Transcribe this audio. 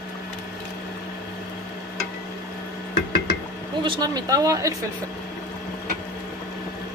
وباش نرمي توا الفلفل.